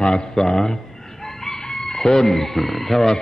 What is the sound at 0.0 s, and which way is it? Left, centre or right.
A man's voice, centre.